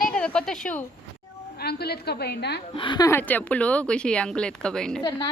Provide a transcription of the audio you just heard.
కదా కొత్త shoe uncle ఎత్తుకపోయిండా? చెప్పులు ఖుషి అంకుల్ ఎత్తుకపోయిండు. సరే.